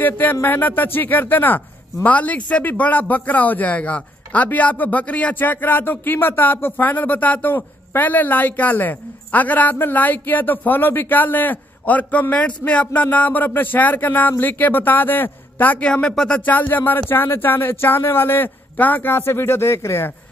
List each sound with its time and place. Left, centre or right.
0.0 s speech: left